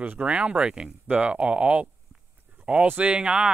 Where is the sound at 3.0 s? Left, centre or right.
Right.